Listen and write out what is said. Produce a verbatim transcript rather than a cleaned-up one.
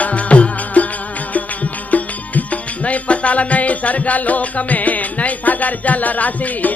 नहीं पताल नहीं स्वर्ग लोक में, नहीं सागर जल राशि।